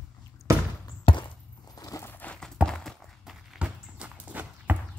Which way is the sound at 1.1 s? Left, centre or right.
Left.